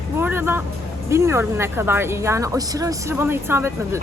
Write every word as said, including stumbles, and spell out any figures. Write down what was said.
Bu arada bilmiyorum ne kadar iyi. Yani aşırı aşırı bana hitap etmedi.